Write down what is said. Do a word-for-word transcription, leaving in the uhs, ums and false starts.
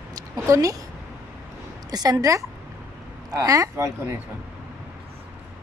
Ako ni? Cassandra? Ha? Ah, Ko ni.